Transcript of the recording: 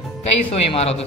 कई सौ इमारतों।